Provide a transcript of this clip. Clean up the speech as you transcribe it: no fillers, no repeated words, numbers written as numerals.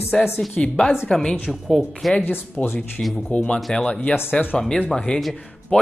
Dissesse que basicamente qualquer dispositivo com uma tela e acesso à mesma rede pode